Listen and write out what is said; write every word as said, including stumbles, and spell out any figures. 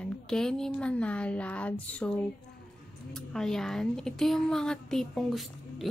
Kenny Manalad. So, ayan. Ito yung mga tipong gusto,